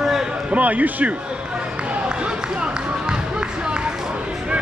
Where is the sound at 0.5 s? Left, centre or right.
Right.